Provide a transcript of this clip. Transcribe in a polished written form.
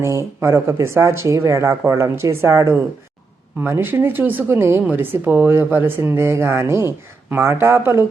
మరొక పిశాచి వేళాకోళం చేశాడు. మనిషిని చూసుకుని మురిసిపోవలసిందే గాని మాటా.